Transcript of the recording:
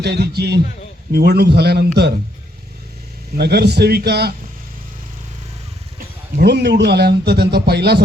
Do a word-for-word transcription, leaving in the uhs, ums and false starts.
पंचायतीची निवडणूक झाल्यानंतर नगरसेविका म्हणून निवडून आल्यानंतर त्यांचा पहिला.